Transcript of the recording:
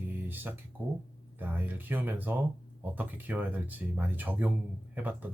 시작했고, 그때 아이를 키우면서 어떻게 키워야 될지 많이 적용해봤던.